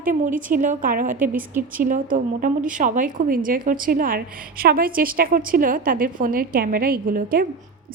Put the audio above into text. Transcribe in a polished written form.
মুড়ি ছিল, কারো হাতে বিস্কিট ছিল। তো মোটামুটি সবাই খুব এনজয় করছিল আর সবাই চেষ্টা করছিল তাদের ফোনের ক্যামেরা এগুলোকে।